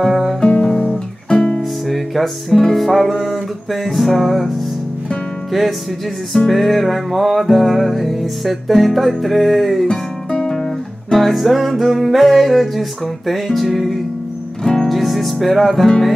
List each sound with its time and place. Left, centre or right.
0.0 s music: centre
0.4 s guitar: left
1.9 s music: centre
9.8 s music: centre
10.5 s guitar: centre
11.1 s music: centre
14.6 s music: centre
14.9 s music: centre